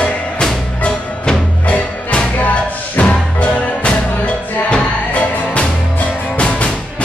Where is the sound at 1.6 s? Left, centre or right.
Left.